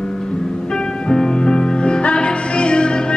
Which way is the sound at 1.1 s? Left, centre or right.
Centre.